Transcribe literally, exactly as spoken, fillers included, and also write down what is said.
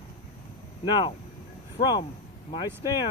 Now, from my stance,